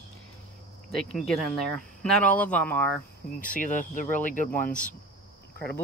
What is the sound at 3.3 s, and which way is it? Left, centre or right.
Speech, left.